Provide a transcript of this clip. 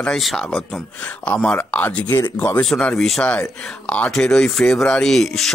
জানাই স্বাগতম। আমার আজকের গবেষণার বিষয় 18ই ফেব্রুয়ারি।